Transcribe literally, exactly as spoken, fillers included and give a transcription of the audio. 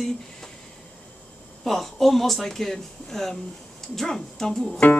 Well, almost like a um, drum, tambour.